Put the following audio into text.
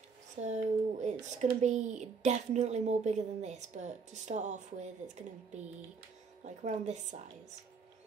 So it's going to be definitely more bigger than this, but to start off with, it's going to be like around this size.